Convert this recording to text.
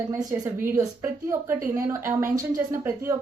Recognise చేసే videos ప్రతి ఒక్కటి నేను మెన్షన్ చేసిన ప్రతి ఒక్క.